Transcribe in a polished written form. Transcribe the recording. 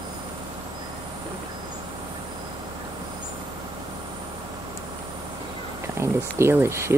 Trying to steal his shoe.